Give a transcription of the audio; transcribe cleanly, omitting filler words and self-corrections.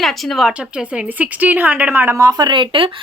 నచ్చింది వాట్సాప్ చేసేయండి. 1600 madam offer rate.